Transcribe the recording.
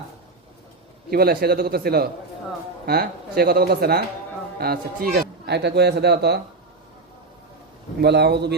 কি বলে সে জাদু করতেছিল? হ্যাঁ, সে কথা বলতেছে না? আচ্ছা ঠিক আছে, একটা কই আছে দাও তো, বলো আউযু।